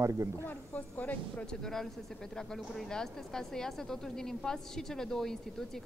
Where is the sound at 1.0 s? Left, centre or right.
Left.